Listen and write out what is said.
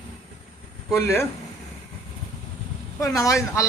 করলে ওই নামাজ।